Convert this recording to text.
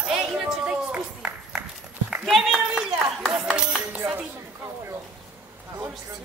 E, inače, daj spusti. Che meraviglia! Sad imamo kao ono. Ono što si.